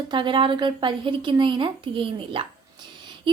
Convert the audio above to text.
തകരാറുകൾ പരിഹരിക്കുന്നതിന് തികയുന്നില്ല.